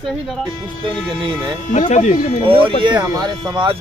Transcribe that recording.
पुश्तैनी जमीन है। अच्छा जी। और ये हमारे समाज।